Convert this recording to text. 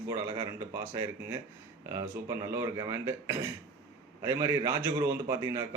Board அழகாக ரெண்டு pass ஆகிருக்குங்க. Super, நல்ல ஒரு கமாண்டு. அதே மாதிரி ராஜகுரு வந்து பார்த்தீங்கன்னாக்கா.